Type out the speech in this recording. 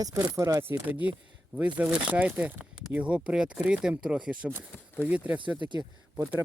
Перфорації, тоді ви залишайте його приоткритим трохи, щоб повітря все-таки потрапило.